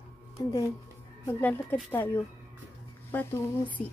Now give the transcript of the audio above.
And then, maglalakad tayo patungong CR.